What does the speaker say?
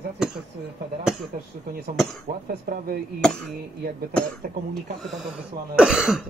Przez federację też to nie są łatwe sprawy i jakby te komunikaty będą wysyłane.